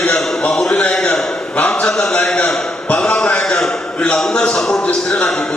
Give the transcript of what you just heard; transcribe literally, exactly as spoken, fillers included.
గారు, మా మురళీ నాయక్ గారు, రామచంద్ర నాయక్ గారు, బలరాం నాయక్ గారు, వీళ్ళందరూ సపోర్ట్ చేస్తేనే నాకు ఈ.